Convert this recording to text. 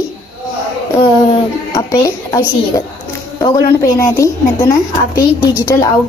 අපේ IC එක. ඔයගොල්ලන්ට පේනවා ඇති මෙතන අපි ඩිජිටල් අවුට්.